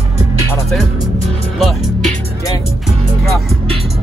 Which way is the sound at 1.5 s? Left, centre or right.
Centre.